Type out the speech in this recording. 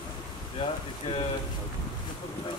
Ja, ik.